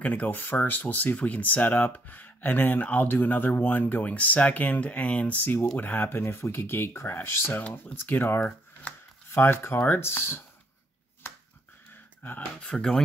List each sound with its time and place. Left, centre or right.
0.0 s speech: left
8.4 s speech: left
9.3 s speech: left
11.9 s a sound: left
12.6 s speech: centre